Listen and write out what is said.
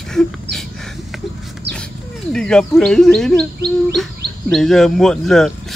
Đi gặp người gì nữa. Để giờ muộn giờ.